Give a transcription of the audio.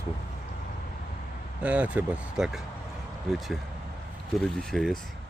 A trzeba tak, wiecie, który dzisiaj jest.